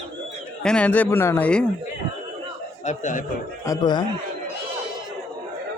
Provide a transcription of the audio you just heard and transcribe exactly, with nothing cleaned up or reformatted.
ఏనా ఎంత చెప్పున్నా అన్న? అయిపోయా? అయిపోయా.